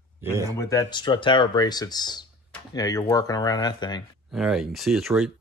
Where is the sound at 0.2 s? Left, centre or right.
Centre.